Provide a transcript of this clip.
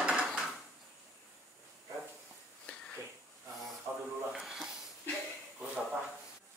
Oke, kau dulu lah. Close apa?